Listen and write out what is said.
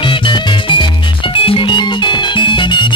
(no speech)